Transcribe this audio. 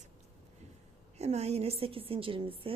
Hemen yine 8 zincirimizi.